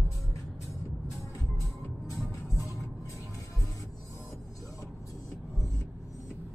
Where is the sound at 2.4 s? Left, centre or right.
Left.